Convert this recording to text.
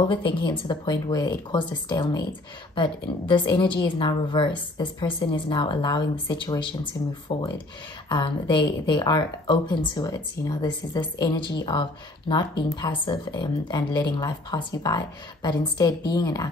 Overthinking it to the point where it caused a stalemate. But this energy is now reversed. This person is now allowing the situation to move forward. They are open to it. You know, this is this energy of not being passive and letting life pass you by, but instead being an